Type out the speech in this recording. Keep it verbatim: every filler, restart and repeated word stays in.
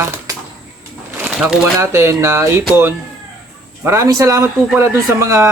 Nakuha natin na ipon. Maraming salamat po pala dun sa mga